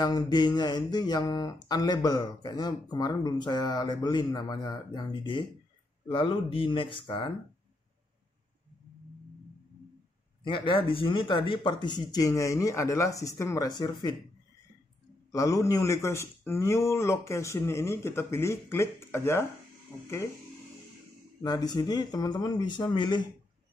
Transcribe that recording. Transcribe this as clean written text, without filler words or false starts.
Yang D-nya itu yang unlabel. Kayaknya kemarin belum saya labelin namanya yang di D. Lalu di next kan. Ingat ya, di sini tadi partisi C-nya ini adalah sistem reserved. Lalu new location ini kita pilih, klik aja. Oke. Nah, di sini teman-teman bisa milih.